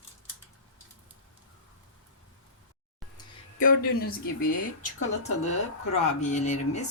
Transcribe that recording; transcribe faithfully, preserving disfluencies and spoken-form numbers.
Gördüğünüz gibi çikolatalı kurabiyelerimiz.